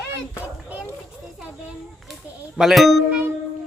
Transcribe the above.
15, 67, 88. Mali.